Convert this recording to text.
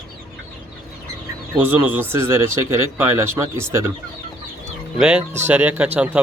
Uzun uzun sizlere çekerek paylaşmak istedim. Ve dışarıya kaçan tavuk.